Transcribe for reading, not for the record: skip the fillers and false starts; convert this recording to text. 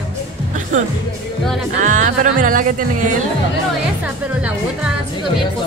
Ah, pero mira la que tienen él. Pero esa, pero la otra ha sido bien.